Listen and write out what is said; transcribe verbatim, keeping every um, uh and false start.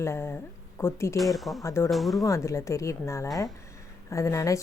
கொத்திகிட்டே இருக்கும். அதோட உருவம் அதில் தெரியுறதுனால அது நினச்சி.